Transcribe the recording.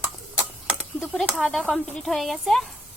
দুপুরে খাওয়া দাওয়া কমপ্লিট হয়ে গেছে।